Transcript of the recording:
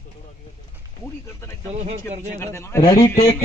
पूरी गर्दन एकदम खींच के पीछे कर देना। Ready, take.